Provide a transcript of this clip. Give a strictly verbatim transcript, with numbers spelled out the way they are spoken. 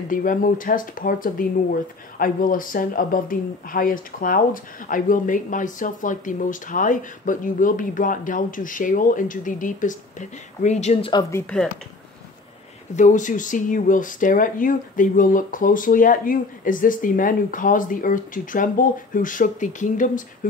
The remotest parts of the north. I will ascend above the highest clouds. I will make myself like the Most High, but you will be brought down to Sheol, into the deepest regions of the pit. Those who see you will stare at you. They will look closely at you. Is this the man who caused the earth to tremble, who shook the kingdoms, who